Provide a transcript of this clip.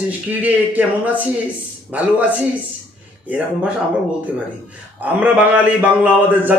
কি রে, কেমন আছিস, ভালো আছিস, এরকম ভাষা আমরা বলতে পারি। আমরা বাঙালি, বাংলা আমাদের।